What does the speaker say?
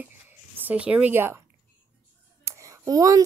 So here we go. 1